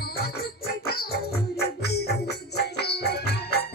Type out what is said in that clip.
मात पिता और गुरु जनों का।